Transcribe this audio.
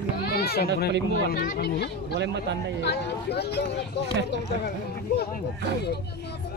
Kan sobra Palimbuan. Walay matanda eh.